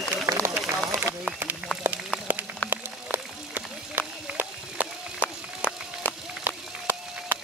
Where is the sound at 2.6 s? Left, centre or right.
Left.